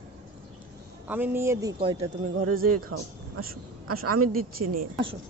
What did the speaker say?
আমি নিয়ে দিই কয়টা, তুমি ঘরে যেয়ে খাও। আসো আসো, আমি দিচ্ছি নিয়ে আসো।